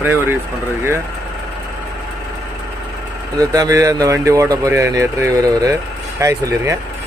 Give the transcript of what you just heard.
Driver use பண்ணுறதுக்கு. இந்த தம்பி அந்த வண்டி ஓட்ட போறியா டிரைவர் அவர் ஹாய் சொல்லிடுங்க.